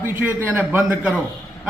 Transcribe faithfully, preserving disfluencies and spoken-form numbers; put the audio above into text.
છે તેને બંધ કરો.